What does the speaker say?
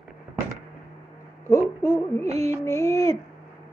Oo, ang init.